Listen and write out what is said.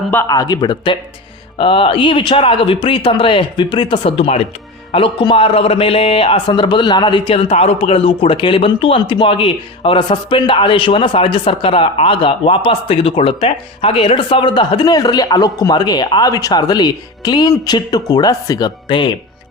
ಆಗಿ ಬಿಡುತ್ತೆ. ಈ ವಿಚಾರ ಆಗ ವಿಪರೀತ ಅಂದರೆ ವಿಪರೀತ ಸದ್ದು ಮಾಡಿತ್ತು. ಅಲೋಕ್ ಕುಮಾರ್ ಅವರ ಮೇಲೆ ಆ ಸಂದರ್ಭದಲ್ಲಿ ನಾನಾ ರೀತಿಯಾದಂಥ ಆರೋಪಗಳೆಲ್ಲವೂ ಕೂಡ ಕೇಳಿಬಂತು. ಅಂತಿಮವಾಗಿ ಅವರ ಸಸ್ಪೆಂಡ್ ಆದೇಶವನ್ನು ರಾಜ್ಯ ಸರ್ಕಾರ ಆಗ ವಾಪಸ್ ತೆಗೆದುಕೊಳ್ಳುತ್ತೆ. ಹಾಗೆ 2017ರಲ್ಲಿ ಅಲೋಕ್ ಕುಮಾರ್ಗೆ ಆ ವಿಚಾರದಲ್ಲಿ ಕ್ಲೀನ್ ಚಿಟ್ ಕೂಡ ಸಿಗುತ್ತೆ.